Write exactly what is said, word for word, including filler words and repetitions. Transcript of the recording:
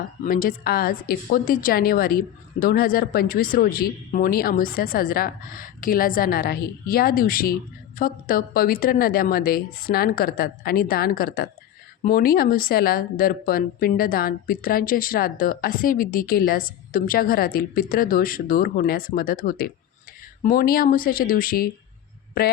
म्हणजेच आज एकोणतीस जानेवारी दोन हजार पंचवीस रोजी मौनी अमावस्या साजरा केला जाणार आहे. या दिवशी फक्त पवित्र नद्यामध्ये स्नान करतात आणि दान करतात. मौनी अमावस्याला दर्पण, पिंडदान, पितरांचे श्राद्ध असे विधी केल्यास तुमच्या घरातील पितृदोष दूर होण्यास मदत होते. मौनी अमावस्याच्या दिवशी.